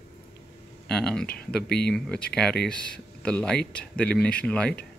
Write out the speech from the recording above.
And the beam which carries the light, the illumination light,